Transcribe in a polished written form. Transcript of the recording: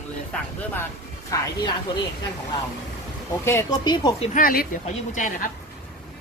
เลยสั่งเพื่อมาขายที่ร้านโซลี่แอคชั่นของเรา โอเค ตัวปี๊บ65 ลิตร เดี๋ยวขอยืมกุญแจหน่อยครับ